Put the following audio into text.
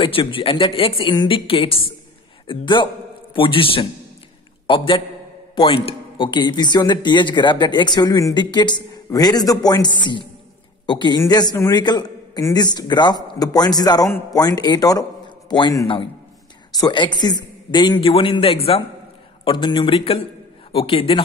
HFG, and that X indicates the position of that point. Okay, if you see on the TH graph, that X value indicates where is the point C. Okay, in this numerical, in this graph, the points is around 0.8 or 0.9. So X is then given in the exam or the numerical. Okay, then.